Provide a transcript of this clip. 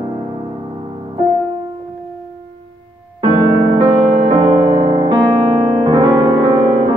(no speech)